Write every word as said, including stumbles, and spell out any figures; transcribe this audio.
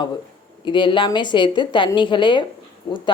இது எல்லாமே சேர்த்து தண்ணிகளே ஊற்ற.